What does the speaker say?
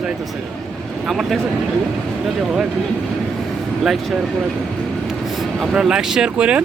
যাইতেছে। আমার দেখছেন যদি হয় লাইক শেয়ার করে, আপনারা লাইক শেয়ার করেন।